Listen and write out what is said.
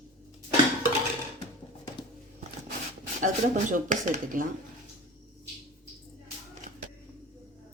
அது கூட கொஞ்சம் உப்பு சேர்த்துக்கலாம்.